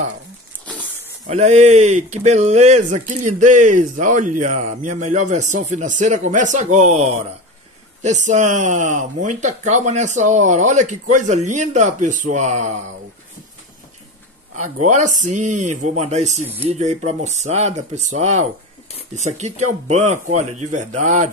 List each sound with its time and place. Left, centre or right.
0.7 s pig: centre
1.2 s speech: right
14.5 s speech: right